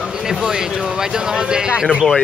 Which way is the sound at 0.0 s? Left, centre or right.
Centre.